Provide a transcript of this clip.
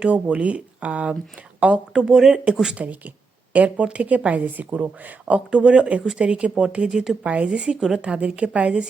বলি, অক্টোবরের 21 তারিখে, এরপর থেকে পাইজে সিকুরো। অক্টোবরের 21 তারিখের পর থেকে যেহেতু পাইজে সিকুরো, তাদেরকে পাইজে।